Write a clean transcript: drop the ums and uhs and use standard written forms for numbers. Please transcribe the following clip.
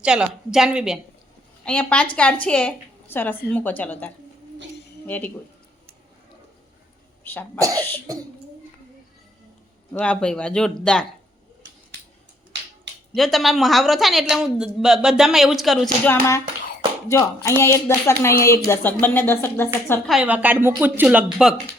ચલો જાનવીબેન, અહીંયા પાંચ કાર્ડ છે. સરસ, મૂકો. ચલો તાર, વેરી ગુડ, શાબાશ, વાહ ભાઈ વાહ, જોરદાર. જો તમારે મહાવરો થાય ને એટલે હું બધામાં એવું જ કરું છું. જો આમાં, જો અહીંયા એક દશક ને અહીંયા એક દશક, બંને દશક દશક સરખા એવા કાર્ડ મૂકું જ છું લગભગ.